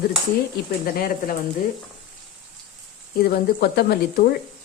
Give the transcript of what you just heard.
வந்துருச்சு. இப்போ இந்த நேரத்தில் வந்து இது வந்து கொத்தமல்லி தூள்.